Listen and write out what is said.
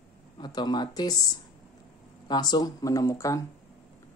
Otomatis langsung menemukan.